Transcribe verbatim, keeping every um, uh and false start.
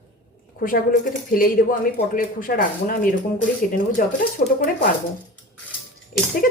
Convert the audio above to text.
খোসাগুলোকে তো ফেলেই দেবো, আমি পটলের খোসা রাখবো না, আমি এরকম করেই কেটে নেবো যতটা ছোট করে পারবো। এর থেকে।